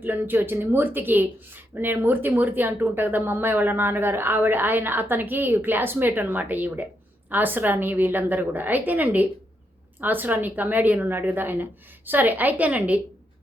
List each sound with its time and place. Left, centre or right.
0.0 s speech: right